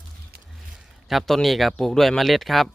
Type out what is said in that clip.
ครับต้นนี้ก็ปลูกด้วยเมล็ดครับ